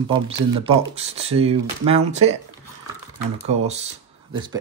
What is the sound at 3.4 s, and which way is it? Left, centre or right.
Speech, centre.